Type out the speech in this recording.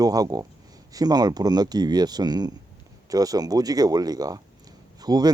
위로하고 희망을 불어넣기 위해 쓴 저서 무지개 원리가 수백